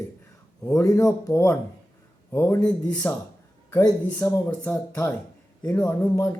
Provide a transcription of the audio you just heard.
હોળીનો પવન હોવાની દિશા, કઈ દિશામાં વરસાદ થાય એનું અનુમાન.